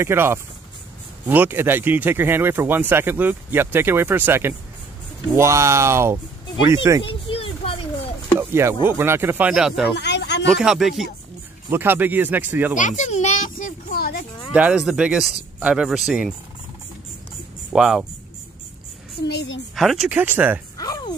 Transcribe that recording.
It off. Look at that. Can you take your hand away for 1 second, Luke? Yep, take it away for a second. Wow. What do you think? Probably Oh, yeah, we're not going to find out though. Look how big he is next to the other ones. That's a massive claw. That is the biggest I've ever seen. Wow. It's amazing. How did you catch that? I don't